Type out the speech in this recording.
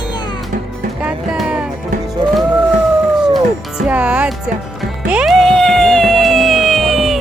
Tata. যা যা। এই।